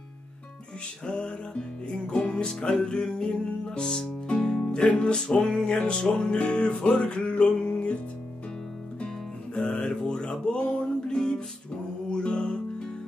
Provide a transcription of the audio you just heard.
Du kära, en gång skall du minnas den sången som nu förklungit. När våra barn blir stora.